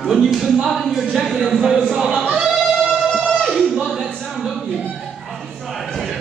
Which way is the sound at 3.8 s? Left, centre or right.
Centre.